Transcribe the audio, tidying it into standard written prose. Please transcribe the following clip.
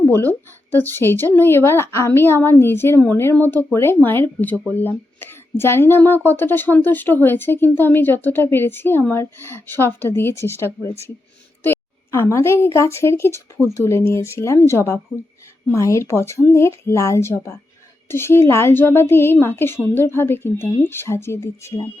বলুন? তো সেই জন্যই এবার আমি আমার নিজের মনের মতো করে মায়ের পুজো করলাম। জানি না মা কতটা সন্তুষ্ট হয়েছে, কিন্তু আমি যতটা পেরেছি আমার সবটা দিয়ে চেষ্টা করেছি। তো আমাদের এই গাছের কিছু ফুল তুলে নিয়েছিলাম, জবা ফুল, মায়ের পছন্দের লাল জবা। তো সেই লাল জবা দিয়েই মাকে সুন্দরভাবে কিন্তু আমি সাজিয়ে দিচ্ছিলাম।